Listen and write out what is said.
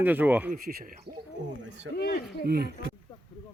이제 좋아. 형님 씨셔요. 오, nice shot.